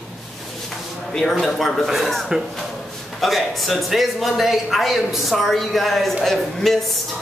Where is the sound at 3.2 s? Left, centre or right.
Centre.